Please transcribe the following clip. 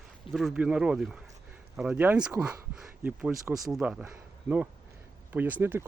Дружбі народів радянського і польського солдата. Ну, пояснити.